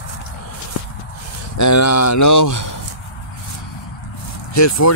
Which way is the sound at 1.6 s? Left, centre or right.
Left.